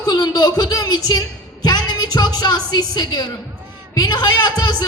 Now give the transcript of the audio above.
Okulu'nda okuduğum için kendimi çok şanslı hissediyorum. Beni hayata hazır.